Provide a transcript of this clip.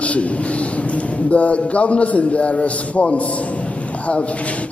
The governors in their response have